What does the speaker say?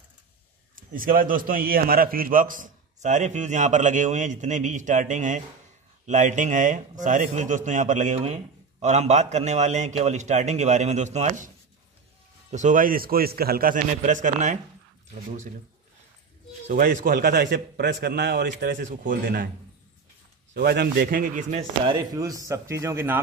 इसके बाद दोस्तों ये हमारा फ्यूज बॉक्स, सारे फ्यूज़ यहाँ पर लगे हुए हैं, जितने भी स्टार्टिंग है, लाइटिंग है, सारे फ्यूज़ दोस्तों यहाँ पर लगे हुए हैं। और हम बात करने वाले हैं केवल स्टार्टिंग के बारे में दोस्तों आज। तो सो गाइस इसको इसका हल्का से हमें प्रेस करना है, थोड़ा दूर से लो। सो गाइस इसको हल्का सा ऐसे प्रेस करना है और इस तरह से इसको खोल देना है। सो गाइस हम देखेंगे कि इसमें सारे फ्यूज़ सब चीज़ों के नाम।